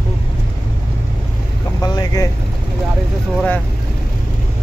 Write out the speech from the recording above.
कंबल लेके नज़ारे से सो रहा है।